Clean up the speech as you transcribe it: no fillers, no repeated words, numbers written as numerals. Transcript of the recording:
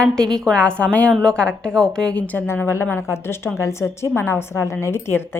ఇలాంటివి ఆ సమయంలో కరెక్ట్గా ఉపయోగించిన దానివల్ల మనకు అదృష్టం కలిసి వచ్చి మన అవసరాలు అనేవి తీరుతాయి.